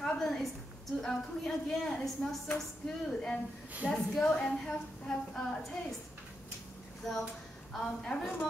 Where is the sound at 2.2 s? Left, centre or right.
Left.